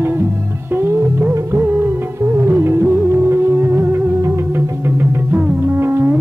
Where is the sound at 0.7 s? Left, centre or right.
Right.